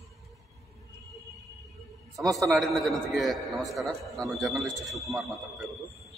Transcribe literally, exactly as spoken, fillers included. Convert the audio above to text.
ಸಮಸ್ತ ನಾಡಿನ ಜನತೆಗೆ ನಮಸ್ಕಾರ. ನಾನು ಜರ್ನಲಿಸ್ಟ್ ಶಿವಕುಮಾರ್ ಮಾತಾಡ್ತಾ ಇರೋದು.